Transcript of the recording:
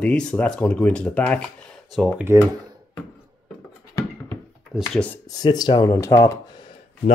These, so that's going to go into the back. So again, this just sits down on top.